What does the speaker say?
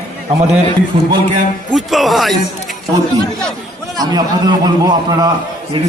আমাদের football camp Pushpa ভাই। আমি আপনাদেরও বলবো, আপনারা।